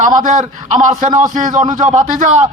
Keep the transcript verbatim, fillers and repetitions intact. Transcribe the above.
আমাদের আমার সেনসিস অনুজ ভাতিজা।